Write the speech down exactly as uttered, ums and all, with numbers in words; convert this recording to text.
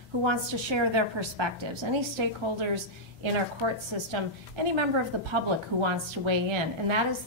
who wants to share their perspectives, any stakeholders in our court system, any member of the public who wants to weigh in. And that is